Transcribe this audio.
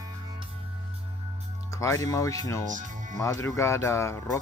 Quite emotional. Madrugada.